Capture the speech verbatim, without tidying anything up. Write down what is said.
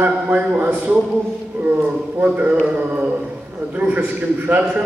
Мою особу под дружеским шаржем.